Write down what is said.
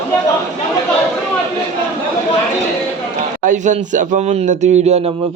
Hi friends, അപ്പം ഇന്നത്തെ video നമ്മൾ.